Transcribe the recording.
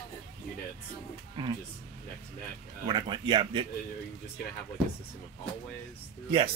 Units just neck to neck. We're not going. Yeah. Are you just gonna have like a system of hallways through? Yes.